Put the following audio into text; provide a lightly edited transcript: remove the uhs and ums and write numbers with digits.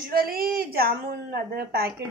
Usually jamun ಅದು packet.